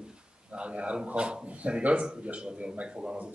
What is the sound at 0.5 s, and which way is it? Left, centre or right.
Speech, right.